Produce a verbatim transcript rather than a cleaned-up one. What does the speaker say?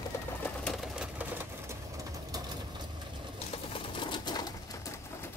(no speech)